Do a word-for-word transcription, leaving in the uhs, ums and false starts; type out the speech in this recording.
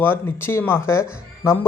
நிச்சயமாக நம்ம.